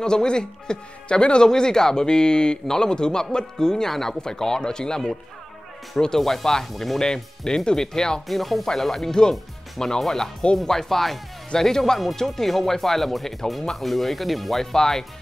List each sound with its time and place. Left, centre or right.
0.0 s a man's voice: left
3.9 s speech: centre
4.2 s a man's voice: left
6.1 s speech: centre
7.0 s a man's voice: left
8.3 s speech: centre
11.5 s a man's voice: centre
11.8 s speech: centre
14.6 s speech: centre